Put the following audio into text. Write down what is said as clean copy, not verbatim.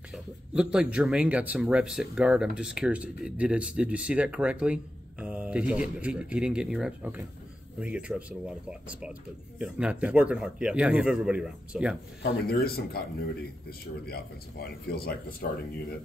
So. Looked like Jermaine got some reps at guard. I'm just curious, did you see that correctly? Did he get? He didn't get any reps? Okay. I mean, he gets reps at a lot of spots, but you know, he's working hard. Yeah, we move everybody around. So. Yeah. Carmen, there is some continuity this year with the offensive line. It feels like the starting unit.